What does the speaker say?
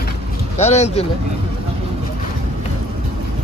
ಬೇರೆ ಎಂತಿಲ್ಲ.